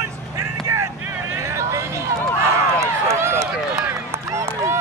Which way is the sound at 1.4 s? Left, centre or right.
Right.